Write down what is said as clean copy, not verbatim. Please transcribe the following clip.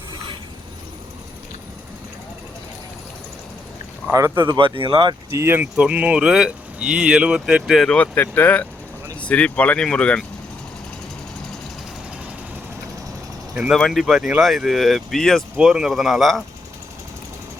அடுத்தது பார்த்தீங்களா TN 90 E 7828 Sri Palani Murugan. இந்த வண்டி பார்த்தீங்களா இது BS4ங்கிறதுனால.